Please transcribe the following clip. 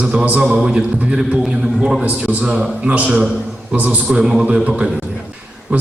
Этого зала выйдет переполненным гордостью за наше лозовское молодое поколение. Вы